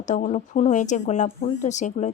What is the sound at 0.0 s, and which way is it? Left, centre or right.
A woman's voice, left.